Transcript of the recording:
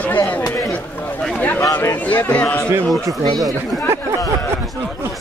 Smijem ući u kadar.